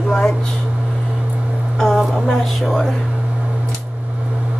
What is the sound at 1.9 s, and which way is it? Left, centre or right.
Music, centre.